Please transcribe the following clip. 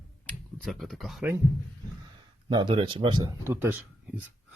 Тут всяка така хрень. Да, до речі, бачите, тут теж із.